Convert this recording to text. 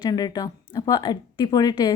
ഉണ്ട് കേട്ടോ. അപ്പോൾ അടിപൊളി.